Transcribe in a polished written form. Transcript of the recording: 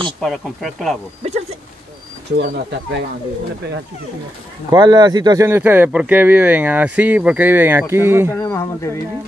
Para comprar clavos. ¿Cuál es la situación de ustedes? ¿Por qué viven así? ¿Por qué viven aquí? Porque no tenemos a dónde vivir.